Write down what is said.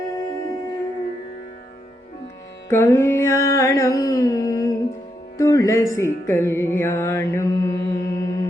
Kalyanam Tulasi Kalyanam.